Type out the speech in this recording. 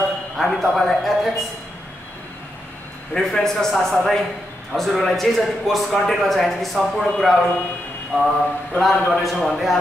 हामी तपाईँलाई एथिक्स रेफरेन्सका साथसाथै हजुरहरूलाई जे जति कोर्स कन्टेन्टमा चाहिन्छ ती सम्पूर्ण कुराहरू प्रदान गर्नेछौँ भन्दै।